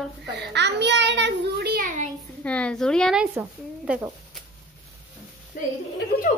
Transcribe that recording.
আমিও এটা জুড়ি আনাইছি। হ্যাঁ, জুড়ি আনাইছো, দেখো।